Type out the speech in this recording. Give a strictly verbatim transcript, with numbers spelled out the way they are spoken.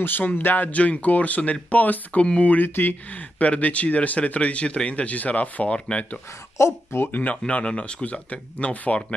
Un sondaggio in corso nel post community per decidere se alle tredici e trenta ci sarà Fortnite oppure no, no, no, no, scusate, non Fortnite.